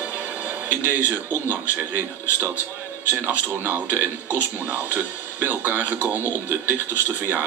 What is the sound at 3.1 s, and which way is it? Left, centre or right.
Speech, right.